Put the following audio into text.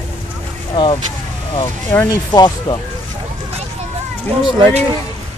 Ernie Foster. You know Ernie?